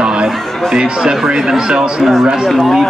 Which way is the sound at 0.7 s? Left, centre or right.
Right.